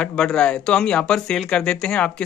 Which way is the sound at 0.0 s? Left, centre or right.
Centre.